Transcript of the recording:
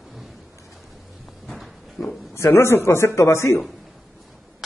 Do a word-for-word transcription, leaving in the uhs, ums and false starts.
¿No? O sea, no es un concepto vacío.